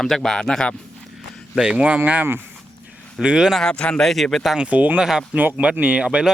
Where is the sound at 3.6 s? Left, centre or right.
Centre.